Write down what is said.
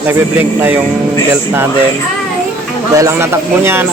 Nagbe-blink na yung belt natin. Dahil ang natakbo niyan.